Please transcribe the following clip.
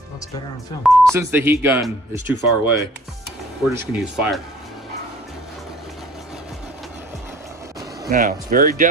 Looks better on film. Since the heat gun is too far away, we're just going to use fire. Now, it's very